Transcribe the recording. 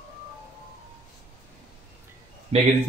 මේකෙදි.